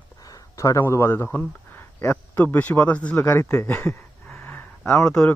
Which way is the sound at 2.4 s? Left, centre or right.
Left.